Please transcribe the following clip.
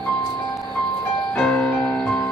(no speech)